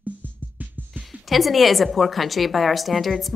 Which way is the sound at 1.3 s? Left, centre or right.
Centre.